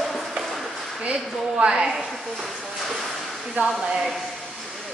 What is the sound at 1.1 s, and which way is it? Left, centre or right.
Speech, right.